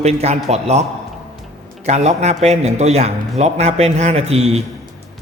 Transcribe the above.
เป็นการปลดล็อก การล็อกหน้าแป้นอย่างตัวอย่างล็อกหน้าแป้น 5 นาที